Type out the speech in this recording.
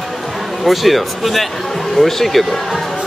美味しいな。つくね。美味しいけど。